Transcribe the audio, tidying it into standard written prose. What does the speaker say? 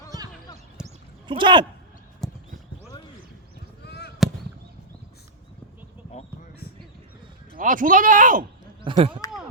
종찬! 어? 아, 조남영!